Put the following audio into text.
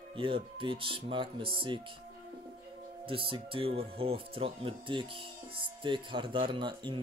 Je bitch maakt me ziek. Dus ik duw haar hoofd rond mijn dik. Steek haar daarna in.